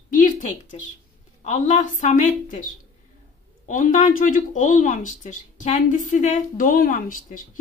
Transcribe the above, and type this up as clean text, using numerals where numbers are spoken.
Bir tektir. Allah samettir. Ondan çocuk olmamıştır. Kendisi de doğmamıştır.